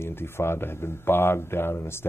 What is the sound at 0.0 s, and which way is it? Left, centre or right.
Speech, left.